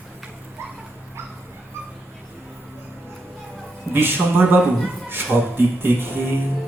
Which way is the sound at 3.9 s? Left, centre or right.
Right.